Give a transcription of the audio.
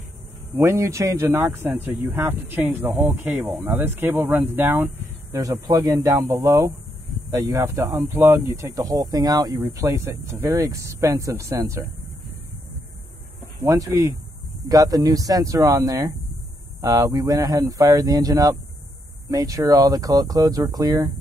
When you change a knock sensor, you have to change the whole cable. Now this cable runs down. There's a plug-in down below that you have to unplug. You take the whole thing out, you replace it. It's a very expensive sensor. Once we got the new sensor on there, we went ahead and fired the engine up, made sure all the codes were clear.